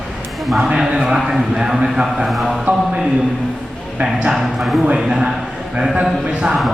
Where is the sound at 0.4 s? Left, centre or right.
Centre.